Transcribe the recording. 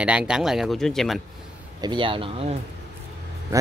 Đang cắn lại nha cô chú anh chị mình. Thì bây giờ nó.